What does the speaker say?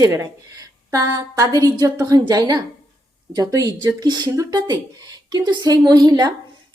বেড়ায়, তা তাদের ইজ্জত তখন যায় না? যত ইজ্জত কি সিঁদুরটাতে? কিন্তু সেই মহিলা।